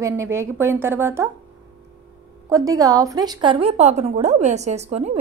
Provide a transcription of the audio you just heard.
ఇవన్నీ వేగిపోయిన తర్వాత కొద్దిగా ఫ్రెష్ కరివేపాకును కూడా వేసేసుకొని.